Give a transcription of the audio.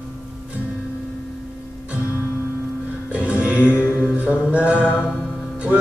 A year from now.